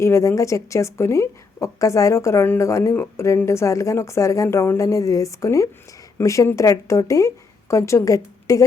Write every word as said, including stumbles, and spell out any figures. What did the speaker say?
ఈ విధంగా చెక్ చేసుకుని ఒక్కసారి ఒక రెండు కానీ రెండు సార్లు కానీ ఒకసారి కానీ రౌండ్ అనేది వేసుకుని మిషన్ థ్రెడ్ తోటి కొంచెం గట్టిగా.